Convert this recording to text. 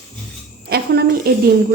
এখন আমি এই ডিমগুলো